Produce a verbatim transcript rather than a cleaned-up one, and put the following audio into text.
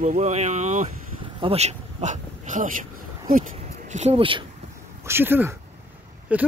Baba. Ah başım. Ah yakala başım. Hoş. Getir başım. Koş getir. Getir.